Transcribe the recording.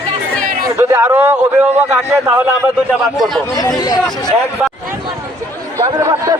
যদি আরো অভিভাবক আসে তাহলে আমরা দুইটা ভাগ করবো। এক ভাগ। যাদের বাচ্চা।